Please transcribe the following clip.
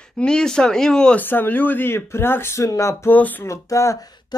Nisam, imao sam, ljudi, praksu na poslu, ta.